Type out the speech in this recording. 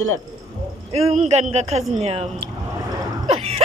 Umngani ka-cousin yami.